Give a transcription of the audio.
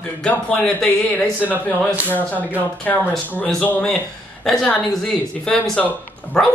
Gun pointed at their head. They sitting up here on Instagram trying to get on the camera and screw and zoom in. That's how niggas is. You feel me? So, bro.